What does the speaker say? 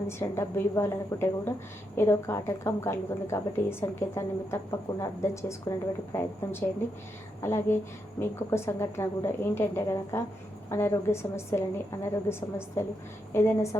డబ్బు ఇవ్వాలనుకుంటే కూడా ఏదో ఒక ఆటంకం కలుగుతుంది. కాబట్టి ఈ సంకేతాన్ని మీరు తప్పకుండా అర్థం చేసుకునేటువంటి ప్రయత్నం చేయండి. అలాగే మీ ఇంకొక సంఘటన కూడా ఏంటంటే కనుక అనారోగ్య సమస్యలని, అనారోగ్య సమస్యలు ఏదైనా.